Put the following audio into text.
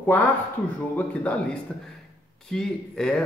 Quarto jogo aqui da lista, que é